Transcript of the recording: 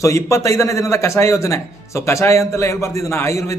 So 25ನೇ ದಿನದ ಕಷಾಯ ಯೋಜನೆ. ಸೊ ಕಷಾಯ ಅಂತೆಲ್ಲ ಹೇಳ್ಬಾರ್ದು ಇದನ್ನ, ಆಯುರ್ವೇದಿಕ್.